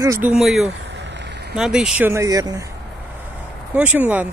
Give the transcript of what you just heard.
Уж думаю, надо еще, наверное. В общем, ладно.